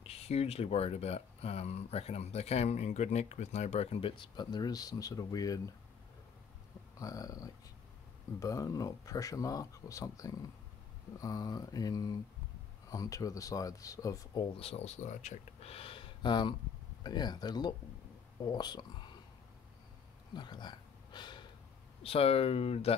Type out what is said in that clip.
Hugely worried about wrecking them. They came in good nick with no broken bits, but there is some sort of weird like burn or pressure mark or something in on two of the sides of all the cells that I checked. But yeah, they look awesome. Look at that. So that